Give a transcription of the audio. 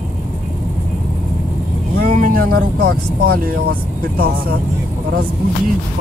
Вы у меня на руках спали, я вас пытался разбудить.